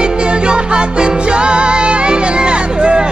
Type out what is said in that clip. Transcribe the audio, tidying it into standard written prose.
Fill your heart with joy and laughter.